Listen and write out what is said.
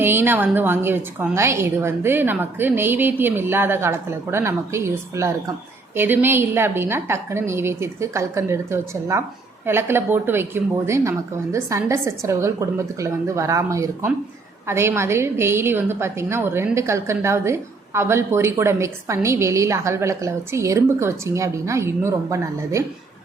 மெயினாக வந்து வாங்கி வச்சுக்கோங்க. இது வந்து நமக்கு நெய்வேத்தியம் இல்லாத காலத்தில் கூட நமக்கு யூஸ்ஃபுல்லாக இருக்கும். எதுவுமே இல்லை அப்படின்னா டக்குன்னு நெய்வேத்தியத்துக்கு கல்கண்டு எடுத்து வச்சிடலாம். விளக்கில் போட்டு வைக்கும்போது நமக்கு வந்து சண்டை சச்சரவுகள் குடும்பத்துக்குள்ளே வந்து வராமல் இருக்கும். அதே மாதிரி டெய்லி வந்து பார்த்திங்கன்னா ஒரு 2 கல்கண்டாவது அவல் பொறி கூட மிக்ஸ் பண்ணி வெளியில் அகல் விளக்கில் வச்சு எறும்புக்கு வச்சிங்க அப்படின்னா இன்னும் ரொம்ப நல்லது.